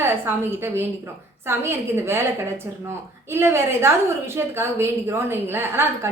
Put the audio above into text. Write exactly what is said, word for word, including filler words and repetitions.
சாமி கிட்ட வேண்டிக்கிறோம், சாமி எனக்கு இந்த வேலை கிடைச்சிடணும், இல்லை வேற ஏதாவது ஒரு விஷயத்துக்காக வேண்டிக்கிறோம்னு வைங்களேன். ஆனால் அது.